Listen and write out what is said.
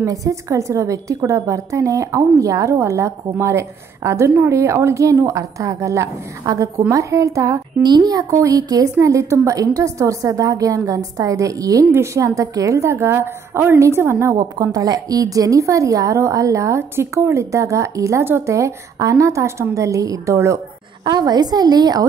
Message ಕಳ್ಸಿರೋ ವ್ಯಕ್ತಿ ಕೂಡ ಬರ್ತಾನೆ. ಅವ್ನು ಯಾರೂ ಅಲ್ಲ, ಕುಮಾರೇ. ಅದನ್ನ ನೋಡಿ ಅವಳಿಗೇನು ಅರ್ಥ ಆಗಲ್ಲ. ಆಗ ಕುಮಾರ್ ಹೇಳ್ತಾ, ನೀನ್ ಯಾಕೋ ಈ ಕೇಸ್ನಲ್ಲಿ ತುಂಬಾ ಇಂಟ್ರೆಸ್ಟ್ ತೋರ್ಸೋದಾಗೆ ನನ್ಗೆ ಅನ್ಸ್ತಾ ಇದೆ, ಏನ್ ವಿಷಯ ಅಂತ ಕೇಳಿದಾಗ ಅವಳು ನಿಜವನ್ನ ಒಪ್ಕೊಂತಾಳೆ. ಈ ಜೆನಿಫರ್ ಯಾರೋ ಅಲ್ಲ, ಚಿಕ್ಕವಳಿದ್ದಾಗ ಇಲಾ ಜೊತೆ ಅನಾಥಾಶ್ರಮದಲ್ಲಿ ಇದ್ದೋಳು. ಆ ವಯಸ್ಸಲ್ಲಿ.